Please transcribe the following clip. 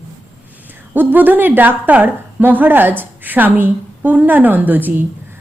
উদ্বোধনে ডাক্তার মহারাজ স্বামী পূর্ণানন্দজি।